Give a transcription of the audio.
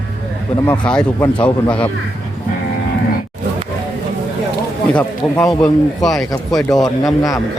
เพิ่นเอามาขายทุกวันเสาร์เพิ่นว่าครับ นี่ครับผมพามาเบิ่งควายครับควายดอนงามๆ